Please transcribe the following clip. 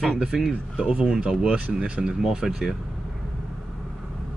The thing is, the other ones are worse than this, and there's more feds here.